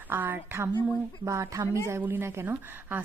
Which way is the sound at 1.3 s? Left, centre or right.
Right.